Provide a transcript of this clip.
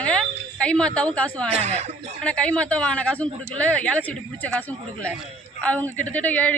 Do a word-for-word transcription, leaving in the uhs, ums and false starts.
கைமாத்தாவும் காசு வாங்கினாங்க. ஆனால் கைமாத்தா வாங்கின காசும் கொடுக்கல, ஏழை சீட்டு பிடிச்ச காசும் கொடுக்கல. அவங்க கிட்டத்தட்ட ஏழு.